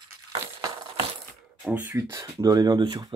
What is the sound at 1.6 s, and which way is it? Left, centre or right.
Speech, right.